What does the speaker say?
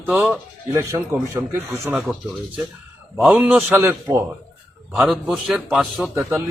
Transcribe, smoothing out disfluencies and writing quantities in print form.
তো ইলেকশন কমিশনকে ঘোষণা করতে হয়েছে। 52 সালের পর ভারতবর্ষের 543।